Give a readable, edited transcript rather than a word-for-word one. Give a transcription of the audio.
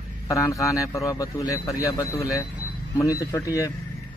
फरहान खान है, परवा बतूल है, फरिया बतूल है, मुन्नी तो छोटी है।